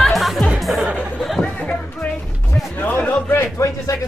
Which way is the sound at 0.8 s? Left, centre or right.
Centre.